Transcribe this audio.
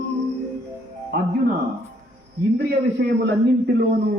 అర్జున, ఇంద్రియ విషయములన్నింటిలోనూ.